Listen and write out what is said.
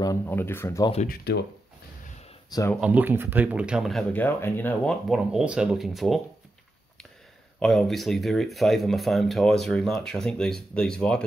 Run on a different voltage, do it. So I'm looking for people to come and have a go. And you know what? What I'm also looking for, I obviously favour my foam tyres very much. I think these Viper